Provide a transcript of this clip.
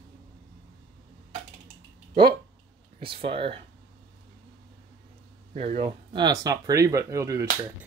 Oh, misfire. There we go. It's not pretty, but it'll do the trick.